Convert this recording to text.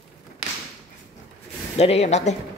Đây đây em đặt đi.